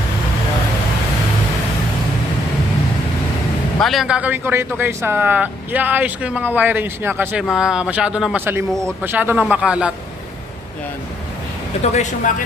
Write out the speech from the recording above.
Bali, ang gagawin ko rito guys, iaayos ko yung mga wirings niya kasi masyado na masalimuot, masyado na makalat. Yan. Ito guys yung makina.